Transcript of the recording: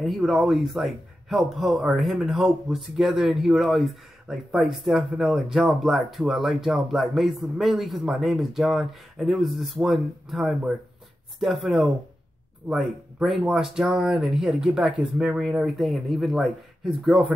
And he would always like help Hope, or him and Hope was together, and he would always like fight Stephano and John Black too. I like John Black mainly because my name is John, and it was this one time where Stephano like brainwashed John, and he had to get back his memory and everything, and even like his girlfriend.